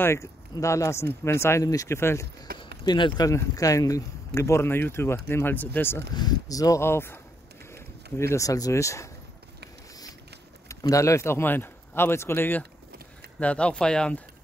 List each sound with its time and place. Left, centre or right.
0.0 s speech: left
1.6 s speech: left
1.9 s speech: left
3.2 s speech: left
3.5 s speech: left
5.5 s speech: left
6.5 s speech: left
6.8 s speech: left
7.7 s a sound: left
8.5 s speech: left
10.7 s speech: left
11.4 s speech: left
13.4 s speech: centre